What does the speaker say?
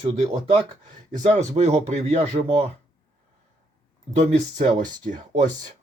Сюди отак. І зараз ми його прив'яжемо до місцевості. Ось.